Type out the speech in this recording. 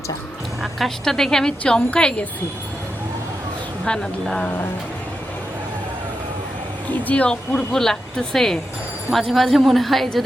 আকাশটা দেখে আমি চমকাই গেছি। সুবহানাল্লাহ, কি যে অপূর্ব লাগতেছে। মাঝে মাঝে মনে হয় যদি